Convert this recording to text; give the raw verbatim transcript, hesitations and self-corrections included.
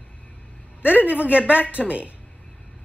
They didn't even get back to me.